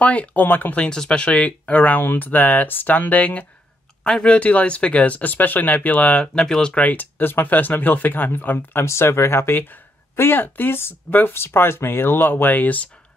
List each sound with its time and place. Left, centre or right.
0.0 s speech: left
0.8 s speech: centre; by 3.4 s left
4.0 s speech: centre
6.3 s speech: centre
6.7 s speech: left
8.8 s speech: left
9.5 s speech: left